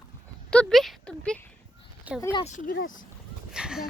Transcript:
Tut bir, tut bir. Biraz biraz.